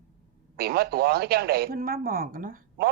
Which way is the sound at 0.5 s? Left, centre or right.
Right.